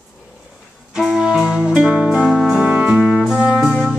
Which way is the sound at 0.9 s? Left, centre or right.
Centre.